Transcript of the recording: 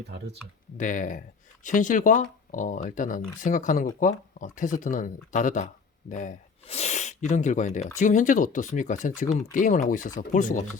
다르죠. 네. 현실과 일단은 생각하는 것과 테스트는 다르다. 네. 이런 결과인데요. 지금 현재도 어떻습니까? 저는 지금 게임을 하고 있어서 볼 수가 없어서.